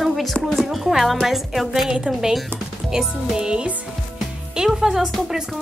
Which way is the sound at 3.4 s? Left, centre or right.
Centre.